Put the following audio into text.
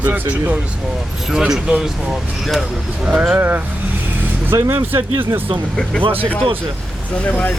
Це чудові слова. Це чудові слова. Дякую, до побачення. Займемося бізнесом, ваших теж. Занимайтеся.